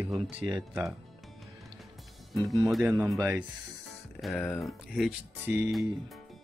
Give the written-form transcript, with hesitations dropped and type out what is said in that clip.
Home theater. Model number is HT.